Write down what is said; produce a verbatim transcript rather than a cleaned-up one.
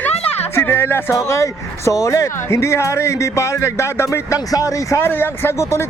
Sinelas, okay? So ulit, hindi hari, hindi pare nagdadamit ng sari-sari. Ang sagot ulit.